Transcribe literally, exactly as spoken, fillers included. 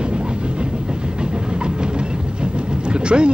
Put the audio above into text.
The train